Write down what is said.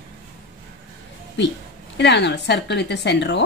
P. ഇതാണ് നമ്മൾ circle with centre O.